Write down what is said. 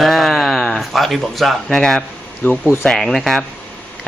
พระที่ผมสร้าง นะครับหลวงปู่แสงนะครับ